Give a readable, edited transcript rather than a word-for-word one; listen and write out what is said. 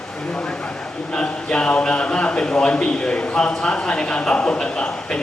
ยุคนั้นยาวนานมากเป็นร้อยปีเลย ความท้าทายในการรับบทดังกล่าวเป็น